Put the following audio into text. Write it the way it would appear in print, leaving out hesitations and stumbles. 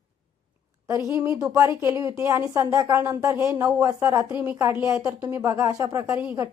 तर ही मी दुपारी केली होती आणि संध्याकाळनंतर हे 9 वाजता रात्री मी काढली आहे. तर तुम्ही बघा, अशा प्रकारे ही.